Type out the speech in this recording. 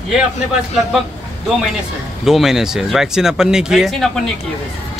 ये अपने पास लगभग 2 महीने से है। 2 महीने से। वैक्सीन अपन ने की है? वैक्सीन अपन ने की है वैसे।